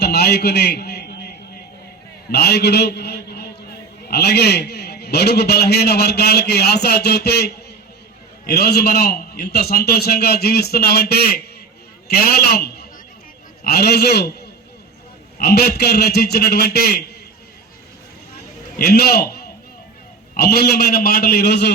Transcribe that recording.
నాయకుడు, అలాగే బడుగు బలహీన వర్గాలకి ఆశాజ్యోతి. ఈరోజు మనం ఇంత సంతోషంగా జీవిస్తున్నామంటే కేవలం ఆ రోజు అంబేద్కర్ రచించినటువంటి ఎన్నో అమూల్యమైన మాటలు ఈరోజు.